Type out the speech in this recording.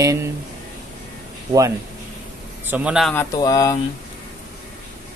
N1. So muna ang ato ang.